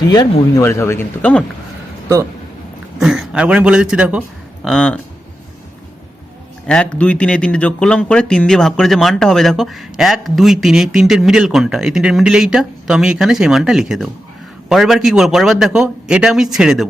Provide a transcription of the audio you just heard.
3 ইয়ার moving average হবে কিন্তু, কেমন? তো আরেকবার আমি বলে দিচ্ছি, দেখো 1 2 3 এই তিনটে যোগ করলাম, করে 3 দিয়ে ভাগ করে যে মানটা হবে, দেখো 1 2 3 এই তিনটের মিডল কোনটা, এই তিনটের মিডল এইটা, তো আমি এখানে সেই মানটা লিখে দেবো। পরের বার কী করবো, পরের বার দেখো এটা আমি ছেড়ে দেবো।